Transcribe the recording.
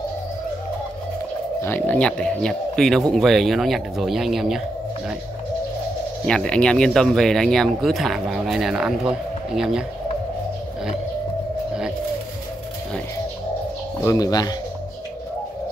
Đấy, nó nhặt này, nhặt tuy nó vụng về nhưng nó nhặt được rồi nhá anh em nhé. Đấy. Nhặt thì anh em yên tâm về là anh em cứ thả vào này là nó ăn thôi anh em nhé. Đấy. Đấy. Đấy. Đôi 13.